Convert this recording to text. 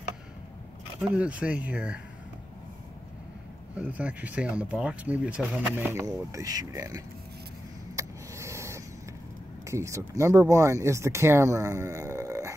What does it say here? What does it actually say on the box? Maybe it says on the manual what they shoot in. Okay, so number one is the camera.